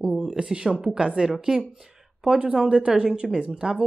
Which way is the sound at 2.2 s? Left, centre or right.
Right.